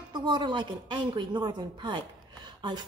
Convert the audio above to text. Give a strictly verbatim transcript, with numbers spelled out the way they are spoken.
The water like an angry northern pike. I